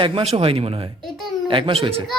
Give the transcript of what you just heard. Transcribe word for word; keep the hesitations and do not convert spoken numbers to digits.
এক মাসও হয়নি মনে হয়, এক মাস হয়েছে।